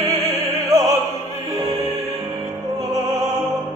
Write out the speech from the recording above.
La vita.